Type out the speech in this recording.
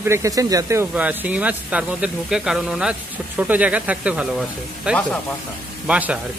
রেখেছেন যাতে শিঙি মাছ তার মধ্যে ঢুকে, কারণ ওনা ছোট জায়গায় থাকতে ভালোবাসে, তাই তো? বাসা আর।